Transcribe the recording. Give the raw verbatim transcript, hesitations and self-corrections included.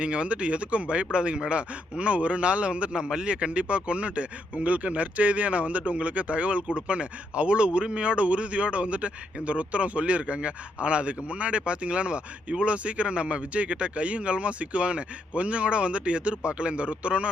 நீங்கள் வந்துட்டு எதுக்கும் பயப்படாதீங்க மேடம், இன்னும் ஒரு நாளில் வந்துட்டு நான் மல்லியை கண்டிப்பாக கொன்னுட்டு உங்களுக்கு நற்செய்தியை நான் வந்துட்டு உங்களுக்கு தகவல் கொடுப்பேன்னு அவ்வளோ உரிமையோட உறுதியோடு வந்துட்டு இந்த ருத்ரம் சொல்லியிருக்காங்க. ஆனால் அதுக்கு முன்னாடி பார்த்தீங்களான்னு இவ்வளோ சீக்கிரம் நம்ம விஜய் கிட்ட கையும் களமாக சிக்குவாங்கன்னு கொஞ்சம் கூட வந்துட்டு எதிர்பார்க்கல இந்த ருத்ரனும்.